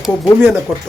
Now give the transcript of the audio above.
ಭೂಮಿಯನ್ನು ಕೊಟ್ಟು.